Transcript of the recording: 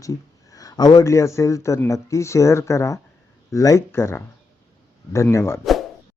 आवडली असेल तर नक्की शेअर करा, लाईक करा. धन्यवाद.